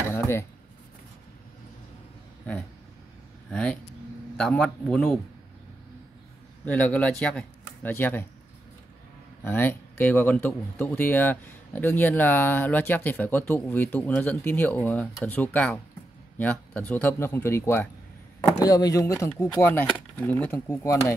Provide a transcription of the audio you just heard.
Của nó đây. Đấy, 8W 4 ohm. Đây là cái loa chép này, loa chép này. Đấy, kê qua con tụ, tụ thì đương nhiên là loa chép thì phải có tụ, vì tụ nó dẫn tín hiệu tần số cao nhá, tần số thấp nó không cho đi qua. Bây giờ mình dùng cái thằng cu con này, mình dùng cái thằng cu con này.